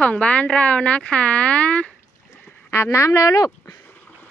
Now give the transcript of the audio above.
ของบ้านเรานะคะ อาบน้ำแล้วลูก